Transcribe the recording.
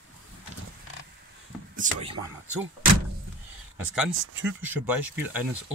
So, ich mach mal zu. Das ganz typische Beispiel eines